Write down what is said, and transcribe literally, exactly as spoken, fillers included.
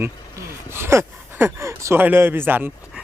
สวยเลยพี่สัน